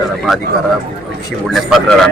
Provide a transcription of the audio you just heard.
आपण अधिकाराविषयी बोलण्यास पात्र राहणार.